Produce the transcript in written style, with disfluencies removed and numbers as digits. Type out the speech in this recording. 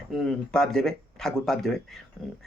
পাপ দেবে, ঠাকুর পাপ দেবে।